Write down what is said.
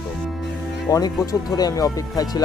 অনেক বছর ধরে আমি অপেক্ষায় ছিলাম।